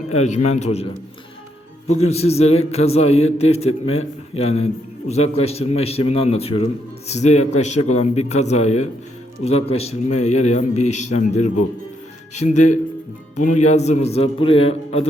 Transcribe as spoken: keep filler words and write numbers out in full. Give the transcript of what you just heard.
Ercüment Hoca. Bugün sizlere kazayı deftetme, yani uzaklaştırma işlemini anlatıyorum. Size yaklaşacak olan bir kazayı uzaklaştırmaya yarayan bir işlemdir bu. Şimdi bunu yazdığımızda buraya adı